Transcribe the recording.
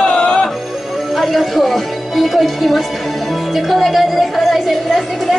ありがとう。いい声聞きました。じゃあこんな感じで体一緒に揺らしてくだ